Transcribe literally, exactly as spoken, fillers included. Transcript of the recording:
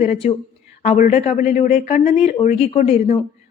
വിറച്ചു. അവളുടെ കവിളിലൂടെ കണ്ണുനീർ ഒഴുകിക്കൊണ്ടിരുന്നു.